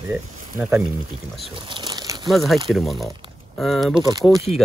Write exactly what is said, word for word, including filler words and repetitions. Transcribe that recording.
で、中身見ていきましょう。まず入ってるもの。うん、僕はコーヒーが